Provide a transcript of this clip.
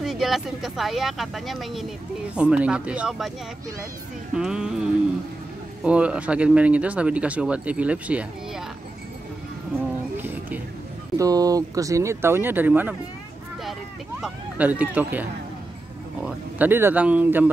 Dijelasin ke saya katanya meningitis. Oh, meningitis. Tapi obatnya epilepsi. Oh, sakit meningitis tapi dikasih obat epilepsi ya? Iya. Oke. Untuk kesini taunya dari mana, Bu? Dari TikTok. Dari TikTok ya. Oh, tadi datang jam